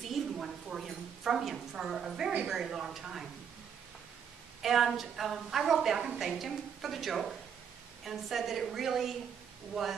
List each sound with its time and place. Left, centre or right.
0.0 s a sound: centre
2.4 s a woman's voice: centre
4.6 s a woman's voice: centre